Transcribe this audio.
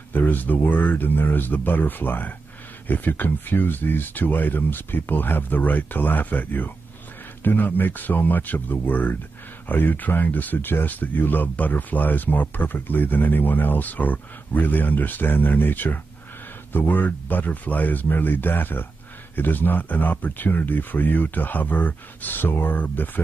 There is the word and there is the butterfly. If you confuse these two items, people have the right to laugh at you. Do not make so much of the word. Are you trying to suggest that you love butterflies more perfectly than anyone else or really understand their nature? The word butterfly is merely data. It is not an opportunity for you to hover, soar, befriend.